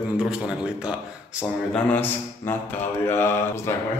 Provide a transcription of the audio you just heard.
Društvena elita, sa mnom je danas Natalija. Pozdravimo je.